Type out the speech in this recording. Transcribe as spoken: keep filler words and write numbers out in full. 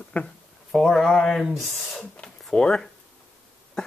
Four arms. Four?